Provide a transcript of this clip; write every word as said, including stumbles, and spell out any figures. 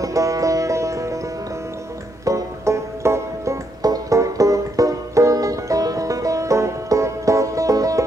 (no speech)